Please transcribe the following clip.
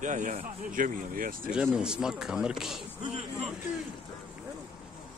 Ja, Džemil, jest. Džemil, Smaka, Mrki.